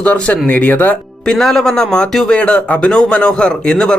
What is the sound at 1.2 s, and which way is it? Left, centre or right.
Speech, centre.